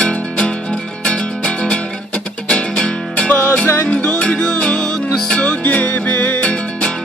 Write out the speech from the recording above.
Bazen durgun su gibi.